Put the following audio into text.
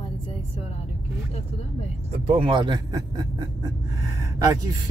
Mas é esse horário aqui, tá tudo aberto. Palmares, né? Aqui.